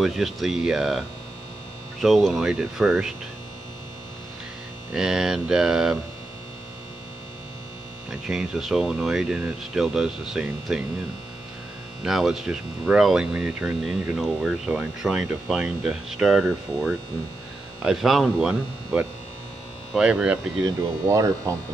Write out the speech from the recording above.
Was just the solenoid at first, and I changed the solenoid and it still does the same thing, and now it's just growling when you turn the engine over, so I'm trying to find a starter for it, and I found one, but if I ever have to get into a water pump